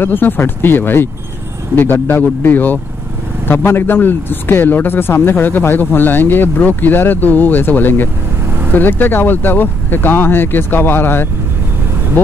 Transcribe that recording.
तो उसमें फटती है भाई, ये गड्ढा गुड्डी हो। तो अपन एकदम उसके लोटस के सामने खड़े होकर भाई को फ़ोन लगाएंगे, ब्रो किधर है तू, ऐसे बोलेंगे। फिर देखते हैं क्या बोलता है वो कि कहाँ है, किसका आ रहा है।